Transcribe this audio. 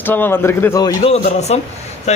எக்ஸ்ட்ராவாக வந்திருக்குது. ஸோ இதுவும் அந்த ரசம். ஸோ.